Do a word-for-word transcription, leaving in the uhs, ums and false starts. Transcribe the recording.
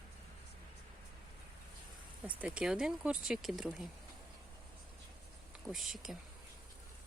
Ось такий один курчик і другий кущики.